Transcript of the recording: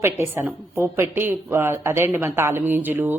పెట్టేశాను. పోపు పెట్టి అదే అండి మన తాలింపు గింజలు,